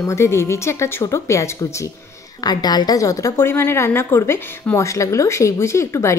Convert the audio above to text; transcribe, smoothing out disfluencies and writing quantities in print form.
মধ্যে দিয়ে দিচ্ছি একটা ছোট পেঁয়াজ কুচি। আর ডালটা যতটা পরিমাণে রান্না করবে মশলাগুলো সেই বুঝে একটু বাড়িয়ে।